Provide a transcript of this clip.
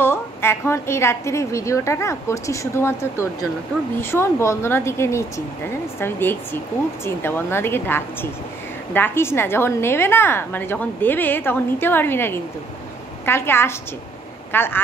তো এখন এই রাত্রির ভিডিওটা না করছি শুধুমাত্র তোর জন্য। তোর ভীষণ বন্দনা দিকে নিয়ে চিন্তা, জানিস তো? আমি দেখছি খুব চিন্তা, বন্দনা দিকে ডাকছিস, ডাকিস না, যখন নেবে না, মানে যখন দেবে তখন নিতে পারবি না কিন্তু। কালকে আসছে, কাল।